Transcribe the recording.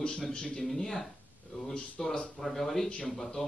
Лучше напишите мне, лучше сто раз проговорить, чем потом.